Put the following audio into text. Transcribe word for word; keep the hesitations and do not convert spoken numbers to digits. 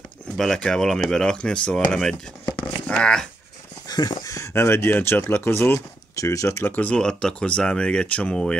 Bele kell valamibe rakni, szóval nem egy... Á! Nem egy ilyen csatlakozó, csőcsatlakozó, adtak hozzá még egy csomó.